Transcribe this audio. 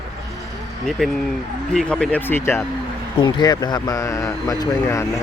นี่เป็นพี่เขาเป็น FC จากกรุงเทพนะครับมาช่วยงานนะครับ